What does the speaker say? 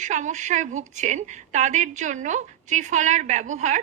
সমস্যায় ভুগছেন তাদের জন্য ত্রিফলার ব্যবহার।